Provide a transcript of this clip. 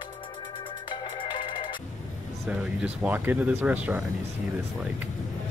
So you just walk into this restaurant and you see this like